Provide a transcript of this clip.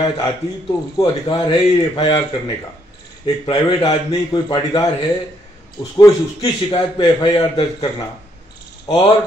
आती तो उनको अधिकार है ये एफआईआर करने का। एक प्राइवेट आदमी कोई पाटीदार है, उसको उसकी शिकायत पे एफआईआर दर्ज करना और।